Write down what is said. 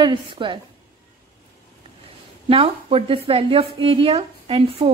Square. Now put this value of area and